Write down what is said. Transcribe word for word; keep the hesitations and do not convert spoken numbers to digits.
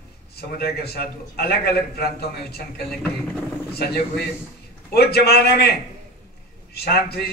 समुदाय के साधु अलग अलग प्रांतों में विचरण करने के संयोग हुए। उस जमाने में शांति।